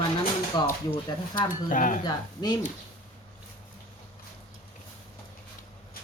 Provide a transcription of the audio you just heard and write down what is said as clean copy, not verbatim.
วันนั้นมันกรอบอยู่แต่ถ้าข้ามคืนแล้วมันจะนิ่ม